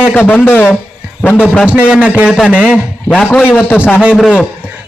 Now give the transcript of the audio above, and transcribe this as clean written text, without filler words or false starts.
ಬಂದು ಒಂದು ಪ್ರಶ್ನೆಯನ್ನ ಕೇಳ್ತಾನೆ, ಯಾಕೋ ಇವತ್ತು ಸಾಹೇಬ್ರು